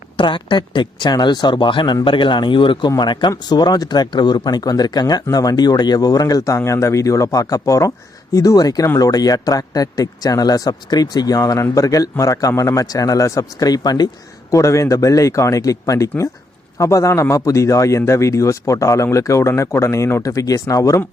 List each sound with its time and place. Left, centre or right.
0.5 s a man's voice: left
11.3 s speech: left
14.5 s a man's voice: left
20.2 s a man's voice: left